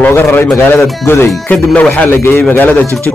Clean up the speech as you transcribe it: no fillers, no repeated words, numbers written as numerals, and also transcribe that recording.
Looga raray magaalada Goday, kadibna waxaa la geeyey magaalada Jigjig.